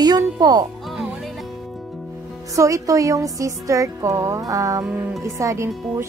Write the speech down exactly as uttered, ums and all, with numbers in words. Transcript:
Yun po. So, ito yung sister ko. Um, isa din po.